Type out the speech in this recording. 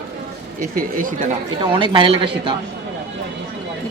এই সীতাটা, এটা অনেক ভাইরাল একটা সীতা।